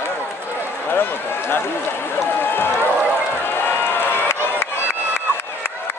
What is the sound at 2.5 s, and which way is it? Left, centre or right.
Run, left.